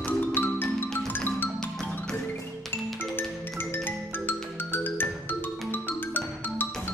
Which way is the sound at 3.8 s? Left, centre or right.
Left.